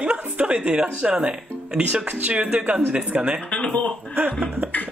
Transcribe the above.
今勤めていらっしゃらない、離職中という感じですかね。